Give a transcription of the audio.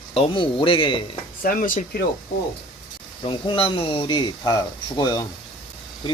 너무 오래 삶으실 필요 없고, 그럼 콩나물이 다 죽어요.